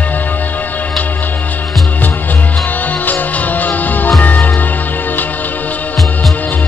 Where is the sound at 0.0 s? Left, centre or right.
Left.